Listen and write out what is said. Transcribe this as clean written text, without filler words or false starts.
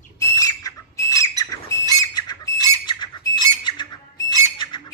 (no speech)